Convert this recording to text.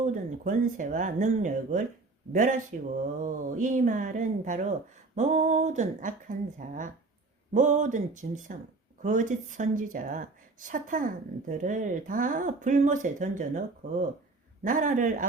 모든 권세와 능력을 멸하시고, 이 말은 바로 모든 악한 자, 모든 짐승, 거짓 선지자, 사탄들을 다 불못에 던져넣고 나라를.